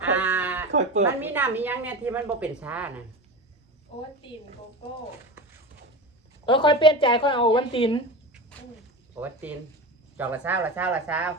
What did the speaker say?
ค่อยเปิด มันมีน้ำอีหยังเนี่ยที่มันบ่เป็นชานะ โอวัลตินโกโก้ เออ ค่อยเปลี่ยนใจ ค่อยเอาโอวัลติน โอวัลติน จอกละ 20 ละ 20 ละ 20